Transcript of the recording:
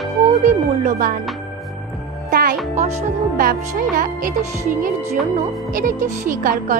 খুবই মূল্যবান, তাই অসাধু ব্যবসায়ীরা এদের শিংয়ের জন্য এদেরকে শিকার করে।